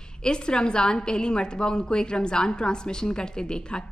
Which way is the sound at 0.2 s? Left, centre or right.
Left.